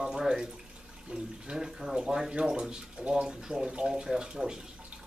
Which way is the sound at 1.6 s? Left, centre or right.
Centre.